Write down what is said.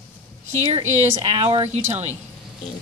Here is our, you tell me.